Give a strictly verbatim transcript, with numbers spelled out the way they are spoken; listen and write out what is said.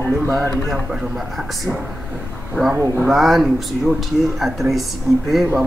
Ulemba ringia kwa jomba axe wabo ubani usijotie adresse I P.